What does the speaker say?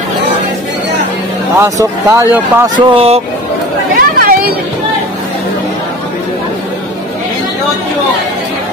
Pasok tayo, pasok. Kaya nga eh.